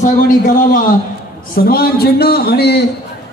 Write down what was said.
साहेबांनी करावा सन्मान चिन्ह आणि.